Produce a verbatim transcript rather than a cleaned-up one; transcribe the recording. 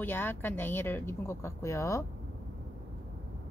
약간 냉해를 입은 것 같고요.